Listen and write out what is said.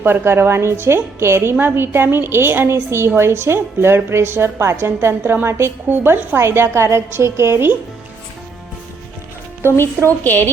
પર કરવાની છે. કેરીમાં વિટામિન એ અને સી હોય છે. બ્લડ પ્રેશર, પાચન તંત્ર માટે ખૂબ જ ફાયદાકારક છે કેરી. તો મિત્રો, કેરી.